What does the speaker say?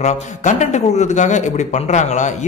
Content கொடுக்கறதுக்காக இப்படி பண்றாங்களா?